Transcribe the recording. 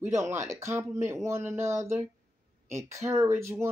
We don't like to compliment one another, encourage one